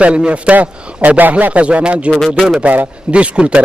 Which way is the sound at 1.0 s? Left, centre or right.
Right.